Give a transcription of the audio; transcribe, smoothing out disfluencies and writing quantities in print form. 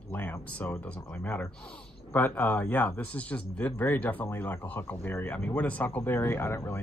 lamp, so it doesn't really matter. But yeah, this is just very definitely like a huckleberry. I mean, what is huckleberry? I don't really